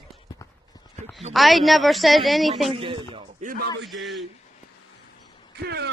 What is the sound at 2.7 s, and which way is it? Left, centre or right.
Speech, centre.